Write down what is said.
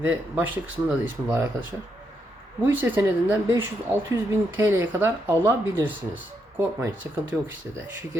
Ve başlık kısmında da ismi var arkadaşlar. Bu hisse senedinden 500-600 bin TL'ye kadar alabilirsiniz. Korkmayın, sıkıntı yok hissede. Şirket